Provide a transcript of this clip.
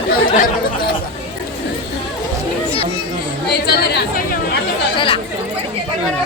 चला.